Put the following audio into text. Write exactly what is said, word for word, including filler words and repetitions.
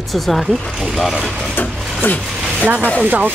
Zu sagen. Oh, Lara ruft an. Lara hat unser Auto.